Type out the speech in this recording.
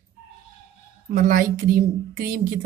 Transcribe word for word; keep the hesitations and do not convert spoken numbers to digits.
मलाई cream cream की।